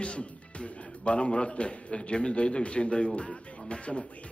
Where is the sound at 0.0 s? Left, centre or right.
Left.